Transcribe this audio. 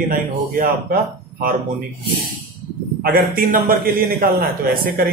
9 हो गया आपका हार्मोनिक मीन। अगर 3 नंबर के लिए निकालना है तो ऐसे करेंगे।